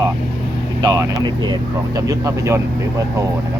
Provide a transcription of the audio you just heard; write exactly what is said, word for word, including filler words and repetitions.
ติดต่อนะครับในเพจของจอมยุทธภาพยนตร์หรือเบอร์โทรนะครับ